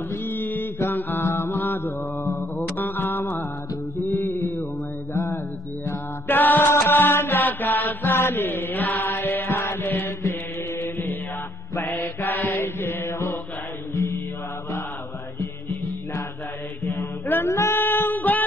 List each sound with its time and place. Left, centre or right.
0.1 s mantra: left
5.9 s music: left
6.7 s mantra: left
10.8 s chant: left
11.7 s mantra: left
15.3 s music: left
16.8 s a sound: left